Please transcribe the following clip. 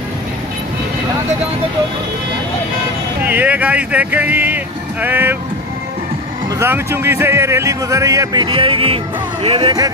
ये गाइस देखें जी, मजंग चुंगी से ये रैली गुजर रही है पीटीआई की। ये देखें।